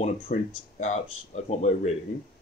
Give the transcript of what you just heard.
Want to print out like what we're reading.